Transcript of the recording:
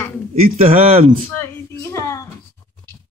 Eat the hands. Not eating hands.